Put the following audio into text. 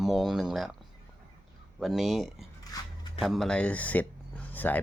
โมงหนึ่งแล้ว วันนี้ ทำอะไรเสร็จสาย